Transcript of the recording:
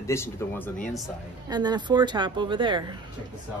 Addition to the ones on the inside. And then a four top over there. Check this out.